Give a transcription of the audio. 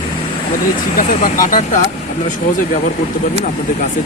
আমাদের এই ছিকাচার বা কাটারটা আপনারা সহজে ব্যবহার করতে পারবেন আপনাদের গাছের।